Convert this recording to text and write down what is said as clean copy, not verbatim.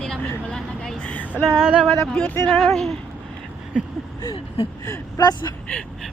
Namin, wala na, guys. Wala na, wala beauty na. Plus,